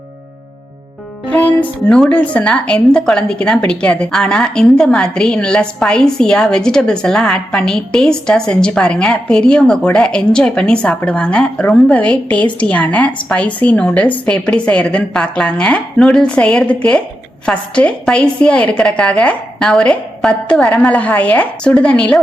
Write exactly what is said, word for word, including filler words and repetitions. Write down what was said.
Friends, நூடுல்ஸ்னா எந்த குழந்தைக்கு தான் பிடிக்காது? ஆனா இந்த மாதிரி நல்லா ஸ்பைசியா வெஜிடபிள்ஸ் எல்லாம் ஆட் பண்ணி டேஸ்டா செஞ்சு பாருங்க. பெரியவங்க கூட என்ஜாய் பண்ணி சாப்பிடுவாங்க. ரொம்பவே டேஸ்டியான ஸ்பைசி நூடுல்ஸ் இப்போ எப்படி செய்யறதுன்னு பார்க்கலாங்க. நூடுல்ஸ் செய்யறதுக்கு ஃபர்ஸ்ட் ஸ்பைசியா இருக்கிறக்காக நான் ஒரு பத்து வரமிளகாய சுடுதண்ணியில.